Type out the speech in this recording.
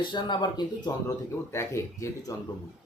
আবার কিন্তু চন্দ্র থেকেও দেখে, যেহেতু চন্দ্রমুখী।